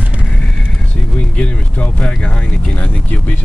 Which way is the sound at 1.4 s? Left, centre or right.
Left.